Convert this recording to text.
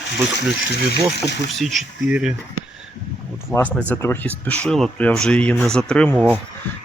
Безключові доступи всі чотири. От власниця трохи спішила, то я вже її не затримував.